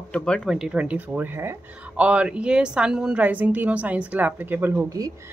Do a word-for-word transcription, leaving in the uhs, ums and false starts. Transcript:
October twenty twenty four है और ये sun, moon, rising तीनों साइन्स के लिए एप्लीकेबल होगी।